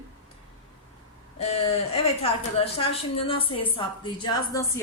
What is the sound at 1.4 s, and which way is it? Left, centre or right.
A woman's voice, centre.